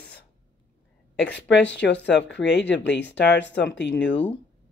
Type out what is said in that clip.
Express yourself creatively. Start something new.